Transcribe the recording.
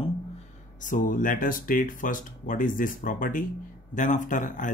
So let us state first what is this property, then after I'll